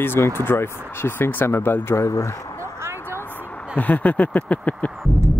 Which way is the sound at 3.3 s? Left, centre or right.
Left.